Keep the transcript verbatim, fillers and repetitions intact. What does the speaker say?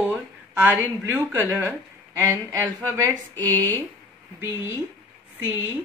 Are in blue color and alphabets A, B, C.